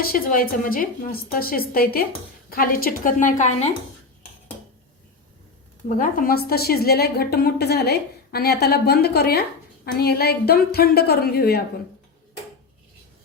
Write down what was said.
शिजवायचं म्हणजे मस्त शिजतंय ते, खाली चिटकत नाही काय नाही. बघा आता मस्त शिजलेलं आहे, घट्टमुट्ट झालंय. आणि आता याला बंद करूया आणि याला एकदम थंड करून घेऊया आपण.